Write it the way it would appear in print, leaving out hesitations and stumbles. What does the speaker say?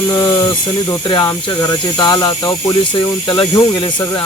सनी धोत्रे हा आमच्या घराच्या इथं आला तेव्हा पोलीस येऊन त्याला घेऊन गेले सगळे.